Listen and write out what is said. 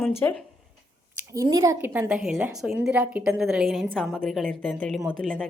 ಮುಂಚೆ ಇಂದಿರಾ ಕಿಟ್ ಅಂತ ಹೇಳಿದೆ. ಸೊ ಇಂದಿರಾ ಕಿಟ್ ಅಂದರೆ ಅದರಲ್ಲಿ ಏನೇನು ಸಾಮಗ್ರಿಗಳಿರುತ್ತೆ ಅಂತೇಳಿ ಮೊದಲನೇದಾಗಿ.